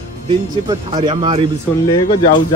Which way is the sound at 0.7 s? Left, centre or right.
Centre.